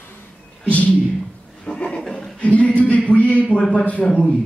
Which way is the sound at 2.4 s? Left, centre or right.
Left.